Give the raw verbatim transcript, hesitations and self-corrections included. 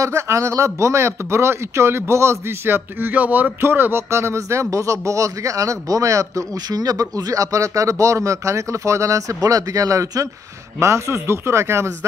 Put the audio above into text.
Aniqlab bo'lmayapti. Bir oy, ikki oylik bo'g'oz deyishyapti. Uyga borib to'rt oy boqqanimizda ham bo'g'ozligi aniq bo'lmayapti. U shunga bir U Z I apparatlari bormi? Qanday qilib foydalansak bo'ladi deganlar uchun maxsus doktor akamizdan.